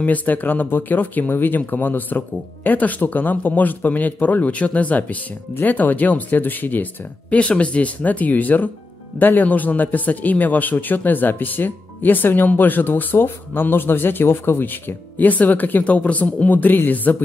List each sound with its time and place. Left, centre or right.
0.0 s speech: left
7.3 s speech: left